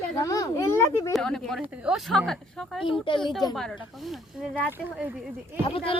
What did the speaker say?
এল্লাতি অনেক বড় হতে ও সকাল সকালে তো উঠতে উঠতে 12টা কম না। রাতে। আপু।